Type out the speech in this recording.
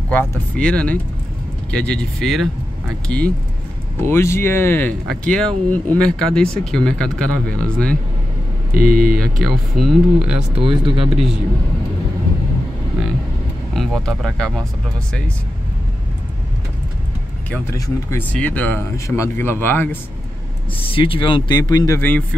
Quarta-feira, né? Que é dia de feira aqui. Hoje é... Aqui é o mercado, é esse aqui, o Mercado Caravelas, né? E aqui é o fundo, é as torres do Gabrigil, né? Vamos voltar pra cá, mostrar pra vocês. Aqui é um trecho muito conhecido, chamado Vila Vargas. Se eu tiver um tempo, ainda venho filmar.